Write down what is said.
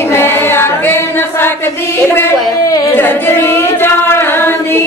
میں آکھ نہ سکدی وے رجنی چولاں دی۔